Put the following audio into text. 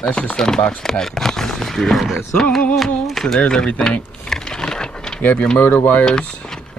Let's just unbox the package. Let's just do all this. Oh, so there's everything. You have your motor wires.